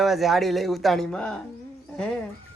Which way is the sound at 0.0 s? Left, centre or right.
Centre.